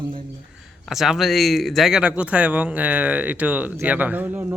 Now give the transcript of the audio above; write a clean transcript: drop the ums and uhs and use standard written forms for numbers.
আচ্ছা, আপনার এই জায়গাটা কোথায় এবং একটু ইয়াটা? হলো।